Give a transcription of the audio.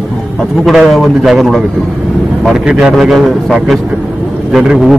ಅದಕ್ಕೂ ಕೂಡ ಒಂದು ಜಾಗ ನೋಡಕತ್ತೀವಿ. ಮಾರ್ಕೆಟ್ ಯಾರ್ಡ್ದಾಗ ಸಾಕಷ್ಟು ಜನರಿಗೆ ಹೂವು.